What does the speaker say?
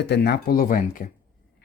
На половинки.